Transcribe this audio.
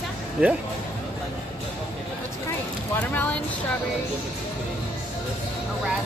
Yeah. What's kind? Watermelon, strawberry, or raspberry.